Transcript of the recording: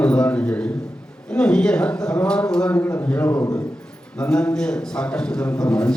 ಉದಾಹರಣೆ ಹೇಳಿ. ಇನ್ನು ಹೀಗೆ ಹತ್ತು ಹಲವಾರು ಉದಾಹರಣೆಗಳನ್ನು ಹೇಳಬಹುದು. ನನ್ನಂತೆ ಸಾಕಷ್ಟು ಜನ ತಮ್ಮ.